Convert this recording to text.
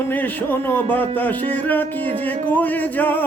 শোনো বাতাসেরা কি যে কয়ে যায়।